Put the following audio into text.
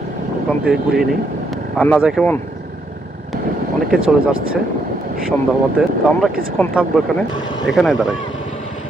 ওখান থেকে ঘুরিয়ে নিই। আর না যায় কেমন, অনেকে চলে যাচ্ছে সন্ধ্যা হওয়াতে। তো আমরা কিছুক্ষণ থাকবো এখানে, এখানে দাঁড়াই।